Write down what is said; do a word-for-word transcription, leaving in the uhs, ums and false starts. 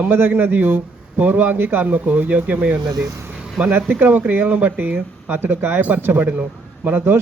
నమ్మదగినదియు పూర్వాంగీకారముకు యోగ్యమై ఉన్నది. మన అతిక్రమ క్రియలను బట్టి అతడు గాయపరచబడెను. మన దోష.